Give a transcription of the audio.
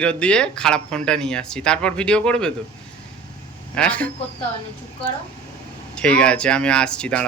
ফেরত দিয়ে খারাপ ফোনটা নিয়ে আসছি, তারপর ভিডিও করবে তো? হ্যাঁ। নাটক করতে হবে না, চুপ করো। ঠিক আছে, আমি আসছি, দাঁড়াও।